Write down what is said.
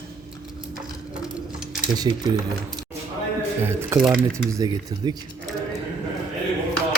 Teşekkür ediyorum. Evet, klarnetimizi de getirdik.